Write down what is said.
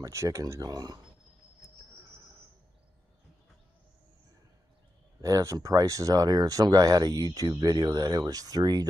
My chicken's going. They have some prices out here. Some guy had a YouTube video that it was $3.